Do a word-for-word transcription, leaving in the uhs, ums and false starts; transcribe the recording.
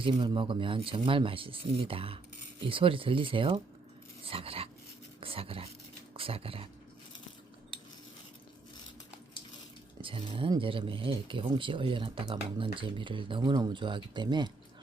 튀김을 먹으면 정말 맛있습니다. 이 소리 들리세요? 사그락 사그락 사그락. 저는 여름에 이렇게 홍시 얼려놨다가 먹는 재미를 너무너무 좋아하기 때문에.